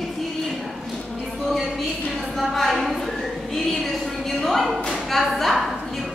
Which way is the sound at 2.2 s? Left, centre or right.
Centre.